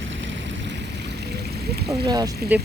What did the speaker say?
Вже аж туди.